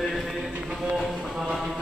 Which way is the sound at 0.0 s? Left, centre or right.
Centre.